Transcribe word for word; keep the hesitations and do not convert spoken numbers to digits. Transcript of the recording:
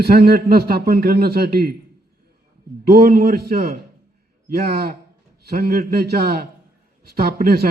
संघटना स्थापन करण्यासाठी दोन वर्ष या संघटनेच्या स्थापनेसाठी.